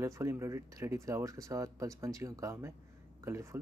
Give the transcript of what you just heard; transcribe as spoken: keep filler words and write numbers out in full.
Colourful embroidered three D flowers के साथ Perl punching का काम है कलरफुल।